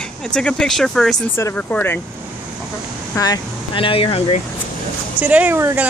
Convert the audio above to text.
I took a picture first instead of recording. Okay. Hi. I know you're hungry. Today we're gonna